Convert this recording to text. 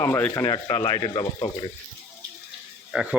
আমরা এখানে একটা লাইটের ব্যবস্থাও করেছি। এখন।